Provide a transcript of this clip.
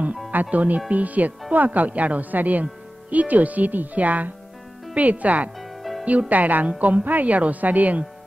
亚多尼比色带到耶路撒冷，伊就死伫遐。8节，犹大人攻破耶路撒冷。